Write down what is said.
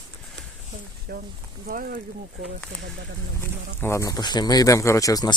Все, зараз йому колесо заберемо на бумера. Ладно, пошли. Ми йдемо, короче, на.